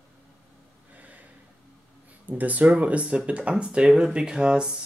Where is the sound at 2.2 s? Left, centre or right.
Right.